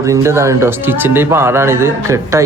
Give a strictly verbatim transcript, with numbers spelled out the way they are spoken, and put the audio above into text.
ഇതാണ് കേട്ടോ, സ്റ്റിച്ചിന്റെ ഈ പാടാണിത്. കെട്ടായി.